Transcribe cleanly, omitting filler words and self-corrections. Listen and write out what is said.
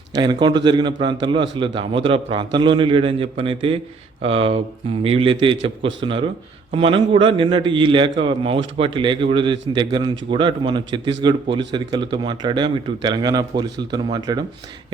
ఆ ఎన్కౌంటర్ జరిగిన ప్రాంతంలో అసలు దామోదర్ ఆ ప్రాంతంలోనే లేడని చెప్పనైతే వీళ్ళైతే చెప్పుకొస్తున్నారు. మనం కూడా నిన్నటి ఈ లేఖ మావోయిస్ట్ పార్టీ లేఖ విడుదల చేసిన దగ్గర నుంచి కూడా అటు మనం ఛత్తీస్గఢ్ పోలీసు అధికారులతో మాట్లాడాం, ఇటు తెలంగాణ పోలీసులతో మాట్లాడాం.